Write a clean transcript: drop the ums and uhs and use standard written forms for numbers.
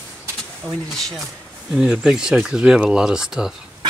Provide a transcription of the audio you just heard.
Oh, we need a shed. We need a big shed because we have a lot of stuff.